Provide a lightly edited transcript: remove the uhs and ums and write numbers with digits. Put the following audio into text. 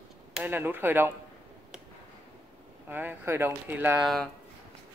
Đây là nút khởi động. Đấy, khởi động thì là.